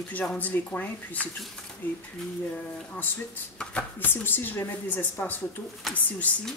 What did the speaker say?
Et puis j'arrondis les coins, puis c'est tout. Et puis ensuite, ici aussi, je vais mettre des espaces photos. Ici aussi.